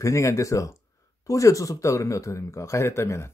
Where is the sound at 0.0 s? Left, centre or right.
Left.